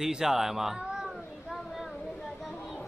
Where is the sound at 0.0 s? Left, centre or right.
Centre.